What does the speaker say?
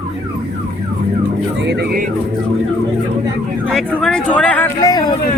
একটুখানি জোরে হাঁটলেই হবে।